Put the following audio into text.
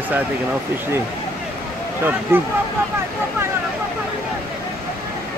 Start taking out fish there. So big.